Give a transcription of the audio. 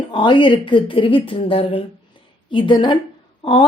ஆயருக்கு தெரிவித்திருந்தார்கள். இதனால்